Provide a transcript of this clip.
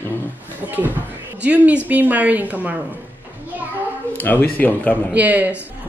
Okay. Do you miss being married in Cameroon? Are we see on camera? Yes.